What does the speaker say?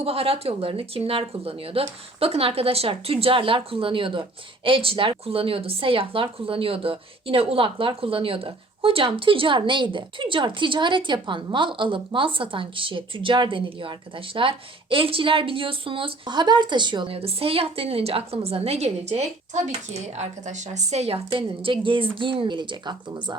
Bu baharat yollarını kimler kullanıyordu? Bakın arkadaşlar, tüccarlar kullanıyordu. Elçiler kullanıyordu. Seyyahlar kullanıyordu. Yine ulaklar kullanıyordu. Hocam tüccar neydi? Tüccar ticaret yapan, mal alıp mal satan kişiye tüccar deniliyor arkadaşlar. Elçiler biliyorsunuz haber taşıyordu. Seyyah denilince aklımıza ne gelecek? Tabii ki arkadaşlar seyyah denilince gezgin gelecek aklımıza.